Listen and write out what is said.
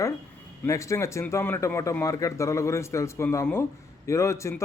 Next ఇంకా Chintamani tomato market ధరల గురించి తెలుసుకుందాము. ఈరోజు.